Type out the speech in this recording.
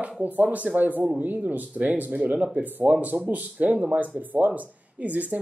Que conforme você vai evoluindo nos treinos, melhorando a performance ou buscando mais performance, existem